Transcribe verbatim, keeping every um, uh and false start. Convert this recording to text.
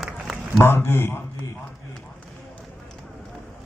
Margi.